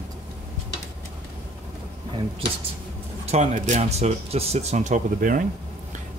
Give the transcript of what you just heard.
And just tighten it down so it just sits on top of the bearing.